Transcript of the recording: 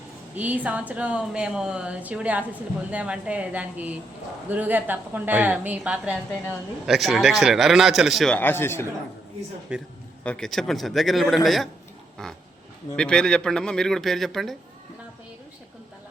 ఈ సంవత్సరం మేము శివుడి ఆశీస్సులు పొందామంటే దానికి గురువుగారు తప్పకుండా మీ పాత్ర ఎంతైనా ఉంది. Excellent, excellent. Arunachal Shiva ఆశీస్సులు. మీరు ఓకే చెప్పండి సార్, దగ్గర నిలబడండి అయ్యా. మీ పేరు చెప్పండి అమ్మా, మీరు కూడా పేరు చెప్పండి. నా పేరు శకుంతల.